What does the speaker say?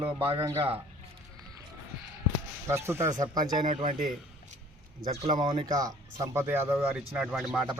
భాగంగా ప్రస్తుత సర్పంచ్ అయినటువంటి జక్కుల మౌనిక సంపత్ యాదవ్ గారు ఇచ్చినటువంటి మాట.